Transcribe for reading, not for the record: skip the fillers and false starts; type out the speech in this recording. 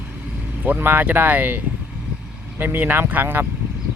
ฝนมาจะได้ ไม่มีน้ำขังครับ